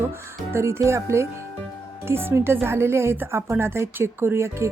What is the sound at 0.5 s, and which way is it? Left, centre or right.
A woman's voice, right.